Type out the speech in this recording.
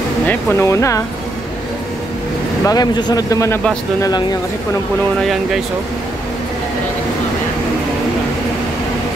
Eh, puno na. Bagay, may susunod naman na bus, doon na lang yan. Kasi punong-puno na yan guys, oh. Puno na.